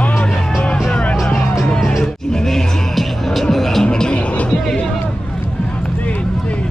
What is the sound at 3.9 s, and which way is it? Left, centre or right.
Music, left.